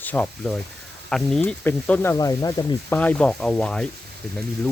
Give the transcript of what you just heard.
ช็อปเลย อันนี้เป็นต้นอะไรน่าจะมีป้ายบอกเอาไว้ เห็นไหมมี